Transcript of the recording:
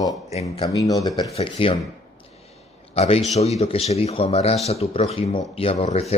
En camino de perfección. Habéis oído que se dijo: amarás a tu prójimo y aborrecerás.